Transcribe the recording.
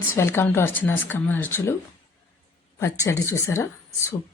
Welcome to Archana's కమ్మని రుచులు. పచ్చడి చూసారా?